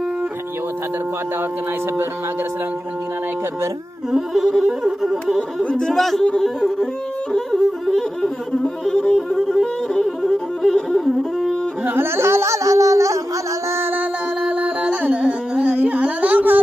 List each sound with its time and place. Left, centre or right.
4.1 s music: centre
4.6 s a sound: centre
5.8 s music: centre
9.3 s music: centre
11.8 s carnatic music: right
12.2 s music: right
13.7 s music: right
14.4 s carnatic music: right